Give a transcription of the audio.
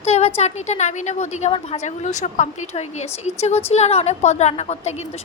তো এবার চাটনিটা নামিয়ে নেবো। ওদিকে আমার ভাজাগুলো সব কমপ্লিট হয়ে গিয়েছে। ইচ্ছে করছিল আর অনেক পদ রান্না করতে, কিন্তু।